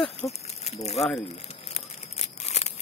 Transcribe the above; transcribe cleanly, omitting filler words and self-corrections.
Bogari.